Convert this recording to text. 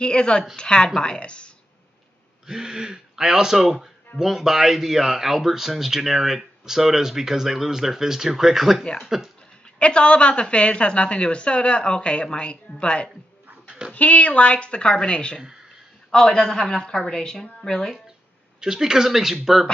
He is a tad biased. I also won't buy the Albertsons generic sodas because they lose their fizz too quickly. Yeah. It's all about the fizz. Has nothing to do with soda. Okay, it might. But he likes the carbonation. Oh, it doesn't have enough carbonation? Really? Just because it makes you burp.